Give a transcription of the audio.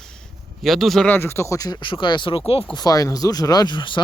Я дуже раджу, хто хоче, шукає сороковку, файну, дуже раджу.